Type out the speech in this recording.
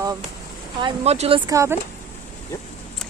Of high modulus carbon. Yep.